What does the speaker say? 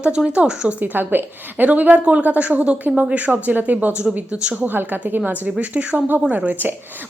জনিত অস্বস্তি থাকবে। রবিবার কলকাতা সহ দক্ষিণবঙ্গের সব জেলাতে বজ্রবিদ্যুৎ সহ হালকা থেকে মাঝারি বৃষ্টির সম্ভাবনা রয়েছে।